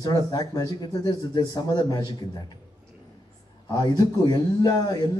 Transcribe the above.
Not a black magic, some other magic in that. ಇದಕ್ಕೂ ಎಲ್ಲ ಎಲ್ಲ.